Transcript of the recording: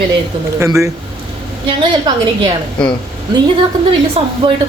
വിലയിരുത്തുന്നത്. എന്ത്? ഞങ്ങൾ ചിലപ്പോ അങ്ങനെയൊക്കെയാണ്. നീ ഇതൊക്കെ എന്താ വലിയ സംഭവമായിട്ട്.